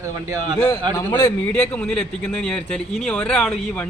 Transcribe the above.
വണ്ടി. ഇത് നമ്മൾ മീഡിയക്ക് മുന്നിൽ എത്തിക്കുന്നതെന്ന് വിചാരിച്ചാൽ ഇനി ഒരാളും ഈ വണ്ടി.